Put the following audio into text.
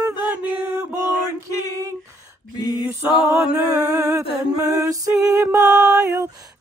The newborn King. Peace on earth and mercy mild.